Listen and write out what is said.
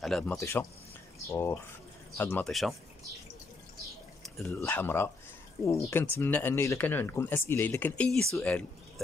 على هاد المطيشه، اوه هاد المطيشه الحمراء. وكنتمنى ان الا كانوا عندكم أسئلة، الا كان اي سؤال.